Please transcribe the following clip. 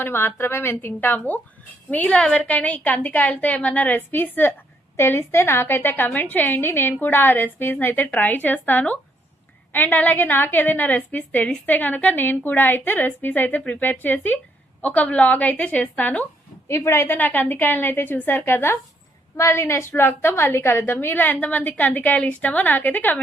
మాత్రమే మేము తింటాము. మీలో ఎవరికైనా ఈ కందికాయలతో ఏమన్నా రెసిపీస్ తెలిస్తే నాకైతే కమెంట్ చేయండి, నేను కూడా ఆ రెసిపీస్ని అయితే ట్రై చేస్తాను. అండ్ అలాగే నాకు ఏదైనా రెసిపీస్ తెలిస్తే కనుక నేను కూడా అయితే రెసిపీస్ అయితే ప్రిపేర్ చేసి ఒక వ్లాగ్ అయితే చేస్తాను. ఇప్పుడైతే నా కందికాయలను అయితే చూసారు కదా, మళ్ళీ నెక్స్ట్ వ్లాగ్తో మళ్ళీ కలుద్దాం. మీలో ఎంతమందికి కందికాయలు ఇష్టమో నాకైతే కమెంట్.